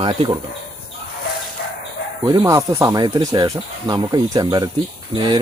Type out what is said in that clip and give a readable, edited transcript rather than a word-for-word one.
മാറ്റി കൊടുക്കണം. ഒരു മാസത്തെ സമയത്തിന് ശേഷം നമുക്ക് ഈ ചെമ്പരത്തി നേരിട്ട്.